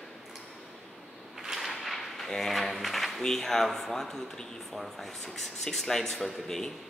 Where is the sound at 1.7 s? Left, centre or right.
Centre.